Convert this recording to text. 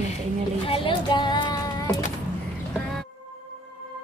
Sa inyo later. Hello guys!